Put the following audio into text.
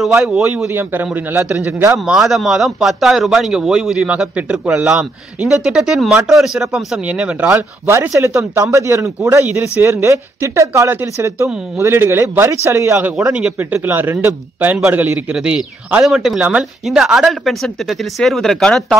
ரூபாய் ஓய்வூதியம் பெற முடியும். நல்லா தெரிஞ்சுக்கங்க, மாதம் மாதம் 10,000 ரூபாய் நீங்க ஓய்வூதியமாக பெற்றுக்கொள்ளலாம். இந்த திட்டத்தின் மற்றொரு சிறப்பம்சம் என்னவென்றால், வரி செலுத்தும் தம்பதியரும் கூட இதில் சேர்ந்து திட்ட காலத்தில் செலுத்தும் முதலீடுகளை வரி சலுகையாக கூட நீங்க பெற்றுக்கலாம். ரெண்டு பயன்பாடுகள் இருக்கிறது. அது மட்டும் இல்லாமல் இந்த அடல்ட் பென்ஷன் திட்டத்தில் சேருவதற்கான